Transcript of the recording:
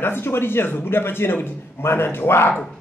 Nhasi chokwadi chichazobuda pachena kuti mwana ndewako.